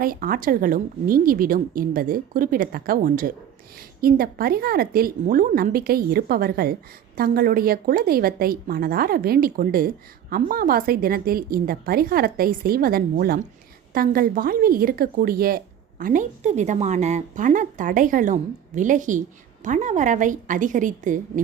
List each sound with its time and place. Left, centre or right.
0.0 s a woman's voice: right